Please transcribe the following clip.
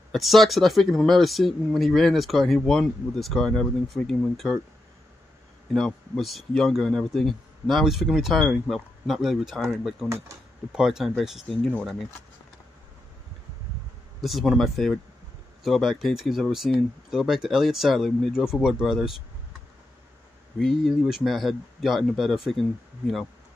It sucks that I freaking remember seeing when he ran this car and he won with this car and everything, freaking when Kurt, you know, was younger and everything. Now he's freaking retiring. Well, not really retiring, but going to the part-time basis thing, you know what I mean. This is one of my favorite throwback paint schemes I've ever seen. Throwback to Elliott Sadler when he drove for Wood Brothers. Really wish Matt had gotten a better freaking, you know,